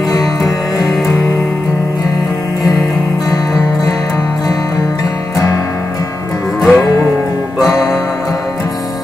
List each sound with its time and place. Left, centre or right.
0.1 s music: left
3.3 s music: left
6.6 s music: centre